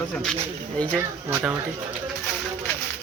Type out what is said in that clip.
এই যে মোটামুটি।